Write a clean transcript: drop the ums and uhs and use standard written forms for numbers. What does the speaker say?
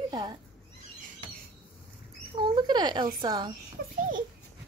That. Oh, look at her, Elsa. I see.